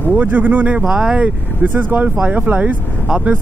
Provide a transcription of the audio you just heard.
वो जुगनू ने भाई, this is called fireflies. आपने।